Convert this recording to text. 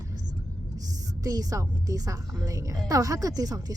ตี2ตี3อะไรเงี้ย แต่ว่าถ้าเกิดตี2ตี